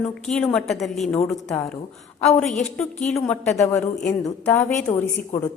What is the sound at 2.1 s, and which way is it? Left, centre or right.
Speech, left.